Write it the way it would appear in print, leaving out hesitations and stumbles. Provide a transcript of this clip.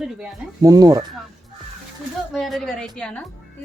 രൂപയാണ്. 300. ഇത് വേറൊരു വെറൈറ്റിയാണ്.